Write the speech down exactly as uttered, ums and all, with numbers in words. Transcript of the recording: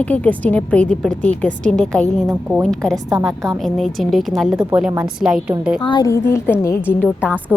ഗസ്റ്റിനെ പ്രീതിപ്പെടുത്തി ഗസ്റ്റിന്റെ കയ്യിൽ നിന്നും കോയിൻ കരസ്ഥമാക്കാം എന്ന് ജിന്റോയ്ക്ക് നല്ലതുപോലെ മനസ്സിലായിട്ടുണ്ട്. ആ രീതിയിൽ തന്നെ ജിന്റോ ടാസ്ക്.